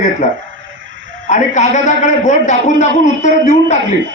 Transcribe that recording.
घेतला आणि कागदाकडे बोट दाखवून दाखवून उत्तरं देऊन टाकली.